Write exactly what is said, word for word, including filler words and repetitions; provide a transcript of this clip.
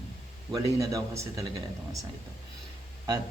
Walay na daw kasi talaga itong isang ito. At